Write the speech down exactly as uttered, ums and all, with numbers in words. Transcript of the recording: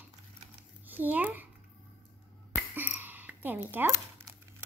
Here. There we go.